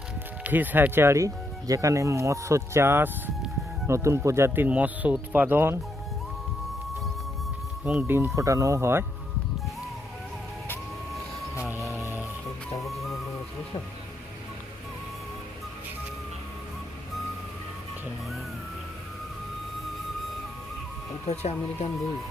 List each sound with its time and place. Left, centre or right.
0.4 s speech: right
7.9 s speech: right
8.4 s speech: right
12.8 s music: centre